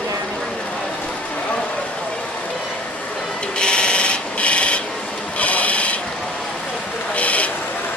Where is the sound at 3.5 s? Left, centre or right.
Centre.